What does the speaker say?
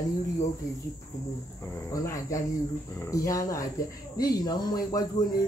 N'iru ya ọ ga-ezipụ m, ọ na-aga n'iru, ihe a na-abịa n'ihi na mmụọ ịgbajuo n'elu.